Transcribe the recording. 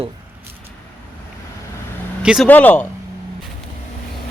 কিছু বলো।